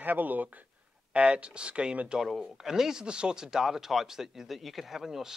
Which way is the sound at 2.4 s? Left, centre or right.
Centre.